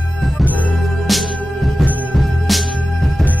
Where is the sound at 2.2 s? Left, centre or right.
Centre.